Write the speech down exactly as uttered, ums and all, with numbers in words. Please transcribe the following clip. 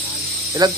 Ilang